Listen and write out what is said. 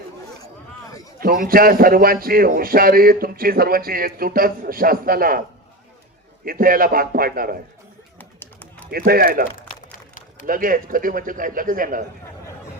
तुमच्या सर्वांची हुशारी, तुमची सर्वांची एकजुटच शासनाला इथे यायला भाग पाडणार आहे. इथे यायला लगेच, कधी म्हणजे काय, लगेच येणार.